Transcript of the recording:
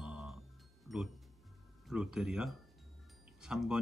롯데리아, 3번.